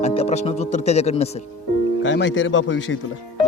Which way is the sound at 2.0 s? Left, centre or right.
Left.